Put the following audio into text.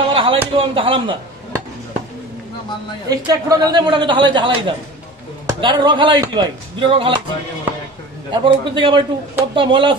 আমার হালাই দিব, আমি তো হালাম না। এক্সট্রা এক ফোঁটা তেল দিয়ে মোটা কিন্তু হালাই দিলাম। গাড়ির রক হালাইছি ভাই, দুটো রক হালাইছি। তারপর উপর থেকে আবার একটু পদ্মা ময়লা।